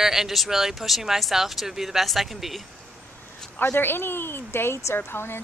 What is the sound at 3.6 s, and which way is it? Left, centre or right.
Speech, left.